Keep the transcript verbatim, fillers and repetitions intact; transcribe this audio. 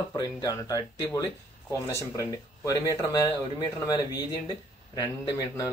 Print ആണ് കേട്ടോ. അടിപൊളി കോമ്പിനേഷൻ പ്രിന്റ്. ഒരു മീറ്റർ മേലെ ഒരു മീറ്ററിന് മേലെ വീതിയുണ്ട്, രണ്ട് മീറ്ററിന്.